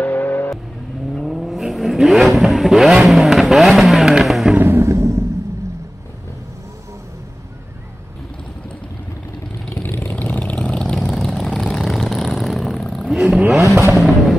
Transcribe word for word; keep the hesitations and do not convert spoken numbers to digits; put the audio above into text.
(no speech)